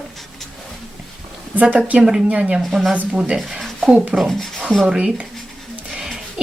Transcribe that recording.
За таким рівнянням у нас буде купрум хлорид.